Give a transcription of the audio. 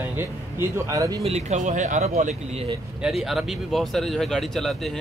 ये जो अरबी में लिखा हुआ है अरब वाले के लिए है, यानी अरबी भी बहुत सारे जो है गाड़ी चलाते हैं।